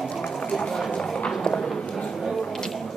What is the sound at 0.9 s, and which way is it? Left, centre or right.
Clip-clop, left.